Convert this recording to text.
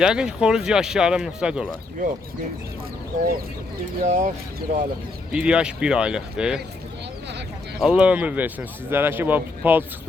Yəqin ki, xoruz yaş yarımlıqda olar. Yox, o bir yaş, bir aylıq. 1 yaş 1 aylıqdır. Allah ömür versin sizlərə ki, bax palçıqda.